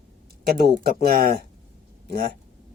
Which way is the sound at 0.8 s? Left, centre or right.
Right.